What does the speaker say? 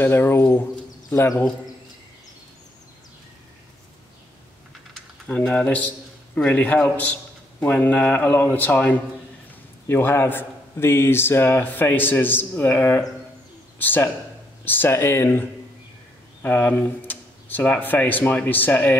So they're all level. And this really helps when a lot of the time you'll have these faces that are set in. So that face might be set